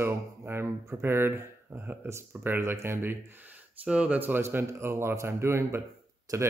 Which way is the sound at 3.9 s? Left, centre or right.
Centre.